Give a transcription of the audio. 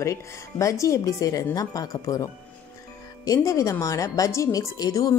பஜ்ஜி எப்படி செய்கிறதுன்னு தான் பார்க்க போகிறோம். எந்த விதமான பஜ்ஜி மிக்ஸ் எதுவுமே.